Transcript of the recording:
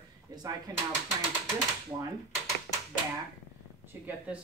is I can now crank this one back to get this.